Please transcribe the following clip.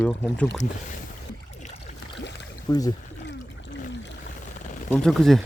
엄청 큰데. 보이지? 엄청 크지?